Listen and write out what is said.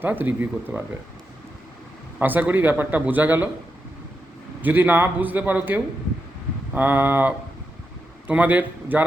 অর্থাৎ রিভিউ করতে পারবে। আশা করি ব্যাপারটা বোঝা গেল। যদি না বুঝতে পারো কেউ, তোমাদের যারা